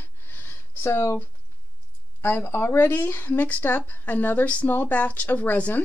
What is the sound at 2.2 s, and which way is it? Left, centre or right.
Speech, left.